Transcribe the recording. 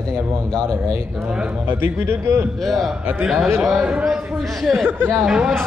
I think everyone got it, right? Everyone did one? I think we did good. Yeah. I think we did it. Who wants free shit? Yeah, who wants